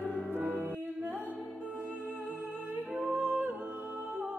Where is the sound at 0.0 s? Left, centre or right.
Left.